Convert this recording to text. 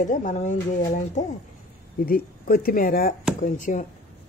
కదా. మనం ఏం చేయాలంటే ఇది కొత్తిమీర కొంచెం.